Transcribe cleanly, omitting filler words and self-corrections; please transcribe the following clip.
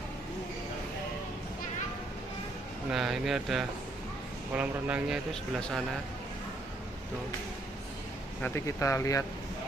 Nah, ini ada kolam renangnya itu sebelah sana. Tuh. Nanti kita lihat.